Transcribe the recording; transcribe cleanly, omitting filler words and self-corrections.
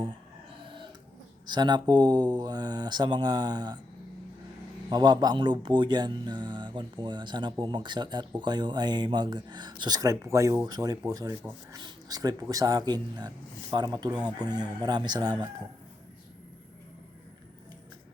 Sana po sa mga mababa ang loob po dyan, po, sana po mag-shout out po kayo, ay mag-subscribe po kayo. Sorry po, sorry po. Subscribe po sa akin at para matulungan po ninyo. Maraming salamat po.